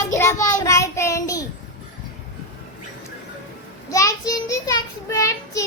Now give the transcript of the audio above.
Subscribe చేయండి. Like చేయండి, subscribe.